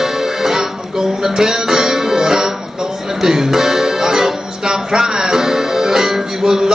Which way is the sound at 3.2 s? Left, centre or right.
Centre.